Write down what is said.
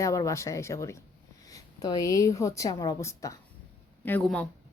আবার বাসায় এসে পড়ি। তো এই হচ্ছে আমার অবস্থা। ঘুমাও।